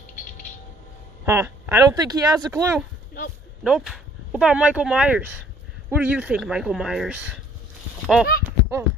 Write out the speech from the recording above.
Huh. I don't think he has a clue. Nope. Nope. What about Michael Myers? What do you think, Michael Myers? Oh. Oh.